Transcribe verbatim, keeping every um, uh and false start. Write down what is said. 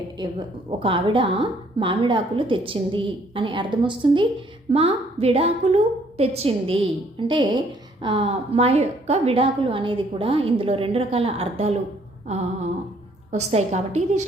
ఒక ఆవిడ మామిడాకులు తెచ్చింది అని అర్థం వస్తుంది. మా విడాకులు తెచ్చింది అంటే మా యొక్క విడాకులు అనేది కూడా ఇందులో రెండు రకాల అర్థాలు వస్తాయి కాబట్టి ఇది.